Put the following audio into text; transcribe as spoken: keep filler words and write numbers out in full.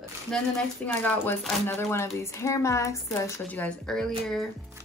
Then the next thing I got was another one of these hair masks that I showed you guys earlier.